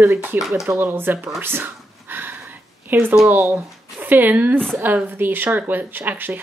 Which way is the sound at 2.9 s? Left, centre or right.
Right.